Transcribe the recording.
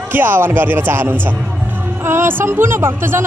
के आह्वान गरिदिन चाहनुहुन्छ? सम्पूर्ण भक्तजन।